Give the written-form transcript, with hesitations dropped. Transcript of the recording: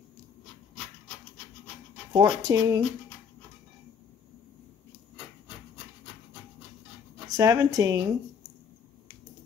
14, 17.